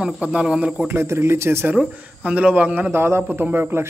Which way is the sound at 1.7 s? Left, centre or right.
Centre.